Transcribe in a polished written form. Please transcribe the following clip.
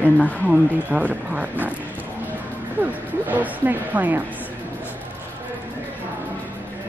In the Home Depot department. Those cute little snake plants.